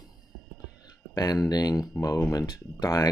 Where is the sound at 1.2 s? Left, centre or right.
Left.